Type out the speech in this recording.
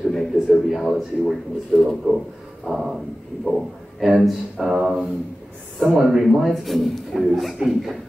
To make this a reality, working with the local people. And someone reminds me to speak.